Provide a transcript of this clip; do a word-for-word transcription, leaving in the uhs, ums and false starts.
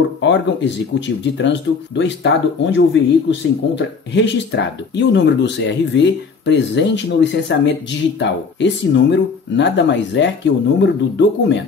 Órgão executivo de trânsito do estado onde o veículo se encontra registrado. E o número do C R V presente no licenciamento digital. Esse número nada mais é que o número do documento.